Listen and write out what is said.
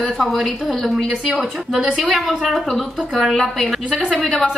De favoritos del 2018, donde sí voy a mostrar los productos que valen la pena. Yo sé que ese video va a ser